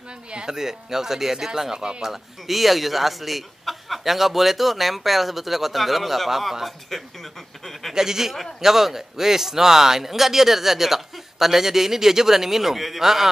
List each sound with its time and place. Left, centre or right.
0.5 s speech: centre
2.0 s speech: centre
7.9 s speech: centre